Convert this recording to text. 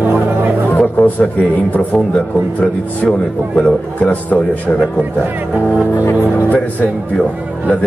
Qualcosa che è in profonda contraddizione con quello che la storia ci ha raccontato. Per esempio, la